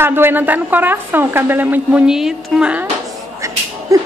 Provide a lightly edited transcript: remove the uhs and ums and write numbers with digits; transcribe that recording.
Tá doendo até no coração. O cabelo é muito bonito, mas...